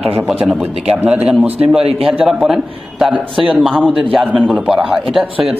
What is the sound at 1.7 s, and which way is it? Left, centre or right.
A man's voice, centre.